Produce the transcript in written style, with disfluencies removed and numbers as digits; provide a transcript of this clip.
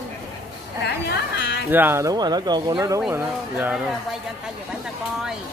Đã nhớ mà. Dạ đúng rồi đó cô nói đúng rồi đó. Dạ đúng rồi. Quay cho người ta về bản ta coi.